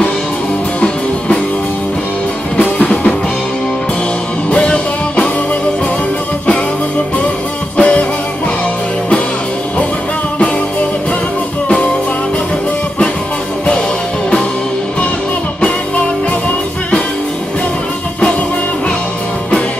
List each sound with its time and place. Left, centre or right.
0.7 s music: centre
2.6 s music: left
4.5 s music: left
7.7 s music: left